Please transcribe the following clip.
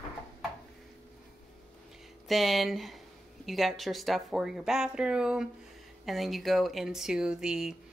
Then you got your stuff for your bathroom, and then you go into the